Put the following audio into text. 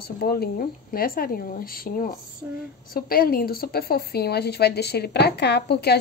Nosso bolinho, né, Sarinha? Um lanchinho, ó. Sim. Super lindo, super fofinho. A gente vai deixar ele pra cá, porque a